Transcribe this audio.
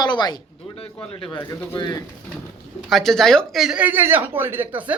ভালো ভাই? দুইটাই কোয়ালিটি ভাই, কিন্তু ওই আচ্ছা যাই হোক, এই যে এখন কোয়ালিটি দেখতেছেন।